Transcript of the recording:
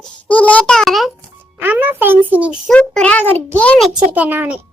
நீ லேட்டா வர? ஆமா ஃப்ரெண்ட்ஸ், இன்னைக்கு சூப்பரா ஒரு கேம் வச்சிருக்கேன் நான்.